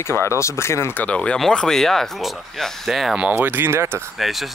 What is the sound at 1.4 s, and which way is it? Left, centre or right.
Speech, centre.